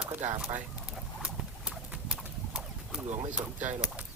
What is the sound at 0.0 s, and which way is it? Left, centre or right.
Speech, centre.